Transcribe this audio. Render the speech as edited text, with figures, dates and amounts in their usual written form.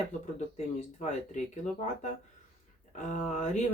Теплопродуктивність 2,3 кВт. Рівень